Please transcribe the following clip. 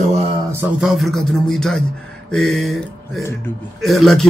Wa South Africa tunamuhitaji Lucky.